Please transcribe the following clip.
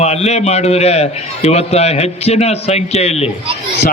ಅಲ್ಲೇ ಮಾಡಿದ್ರೆ ಇವತ್ತು ಹೆಚ್ಚಿನ ಸಂಖ್ಯೆಯಲ್ಲಿ.